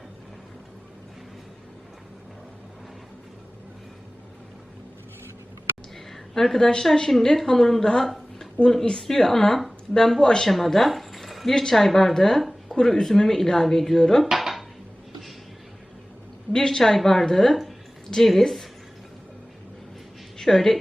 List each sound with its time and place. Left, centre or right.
6.1 s a sound: centre
6.8 s speech: centre
12.6 s a sound: centre
12.9 s speech: centre
14.3 s dishes: centre
16.5 s a woman's voice: centre
20.4 s a woman's voice: centre